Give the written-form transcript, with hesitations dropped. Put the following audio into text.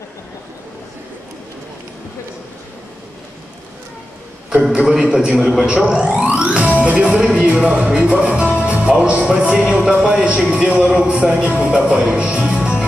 Как говорит один рыбачок, на безрыбье и рак рыба, а уж спасение утопающих — дело рук самих утопающих.